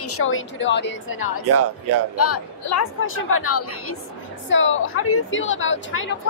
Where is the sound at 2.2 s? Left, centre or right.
Left.